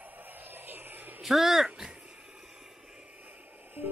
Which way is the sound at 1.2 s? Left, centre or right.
Centre.